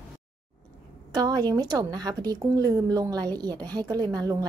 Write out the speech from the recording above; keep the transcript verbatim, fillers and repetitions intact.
ก็ยังไม่จบนะคะพอดีกุ้งลืมลงรายละเอียดไว้ให้ก็เลยมาลง